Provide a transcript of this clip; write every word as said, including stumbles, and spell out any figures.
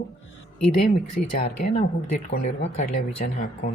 ಇದೇ ಮಿಕ್ಸಿ ಜಾರ್ಗೆ ನಾವು ಹುರಿದಿಟ್ಕೊಂಡಿರುವ ಕಡಲೆ ಬೀಜನ ಹಾಕ್ಕೊಂಡು.